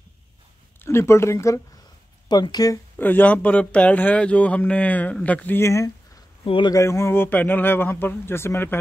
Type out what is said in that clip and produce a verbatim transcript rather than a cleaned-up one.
Nipple drinker, पंखे, यहाँ पर पैड है जो हमने ढक दिए हैं, वो लगाए हुए हैं, वो पैनल है वहाँ पर, जैसे मैंने पहले।